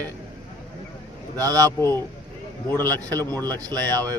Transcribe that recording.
దాదాపు 3 లక్షలు, 3,50,000.